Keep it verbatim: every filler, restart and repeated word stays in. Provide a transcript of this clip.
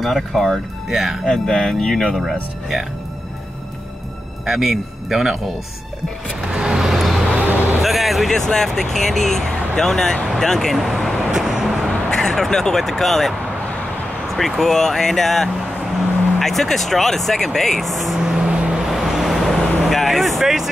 Out a card. Yeah. And then you know the rest. Yeah. I mean, donut holes. So guys, we just left the Candy Donut Dunkin'. I don't know what to call it. It's pretty cool. And uh, I took a straw to second base. Guys. He was basically